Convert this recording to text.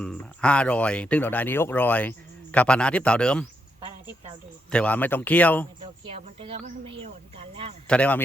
500ถึงเราได้นี่600กับ1,050เต่าเดิม ปลาที่เราดู แต่ว่าไม่ต้องเคี่ยว ไม่ตัวเกียวมันเตือมันไม่โยนกันแล้ว แสดงว่ามี